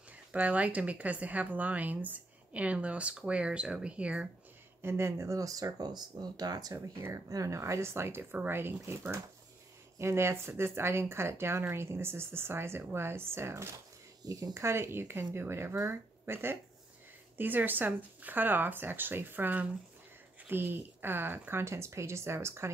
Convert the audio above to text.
But I liked them because they have lines and little squares over here, and then the little circles, little dots over here. I don't know. I just liked it for writing paper. And that's this. I didn't cut it down or anything. This is the size it was. So you can cut it. You can do whatever with it. These are some cutoffs actually from the contents pages that I was cutting.